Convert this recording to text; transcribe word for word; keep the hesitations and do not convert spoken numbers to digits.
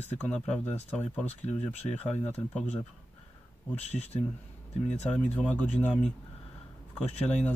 Tylko naprawdę z całej Polski ludzie przyjechali na ten pogrzeb uczcić tym, tymi niecałymi dwoma godzinami w kościele i na